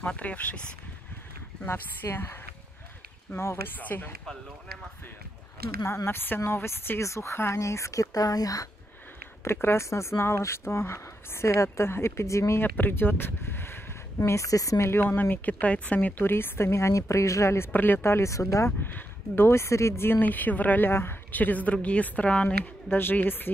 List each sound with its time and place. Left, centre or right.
0.0 s speech: centre
1.7 s speech: left
5.8 s speech: left
6.0 s speech: left
9.4 s speech: left
12.6 s speech: left
14.9 s speech: left
17.7 s speech: left
18.8 s speech: left
22.8 s speech: left